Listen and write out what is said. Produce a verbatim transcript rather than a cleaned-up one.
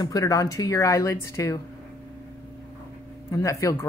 And put it onto your eyelids too. Doesn't that feel great?